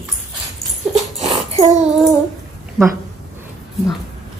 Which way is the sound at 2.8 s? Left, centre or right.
Centre.